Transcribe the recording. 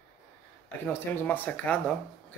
Aqui nós temos uma sacada, ó.